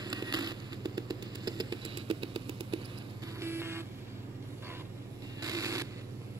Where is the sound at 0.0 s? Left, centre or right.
Right.